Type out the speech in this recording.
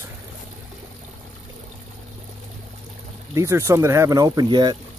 These are some that haven't opened yet.